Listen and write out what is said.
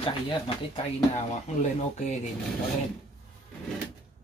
Cây á, mà cái cây nào mà không lên ok thì mình cho lên.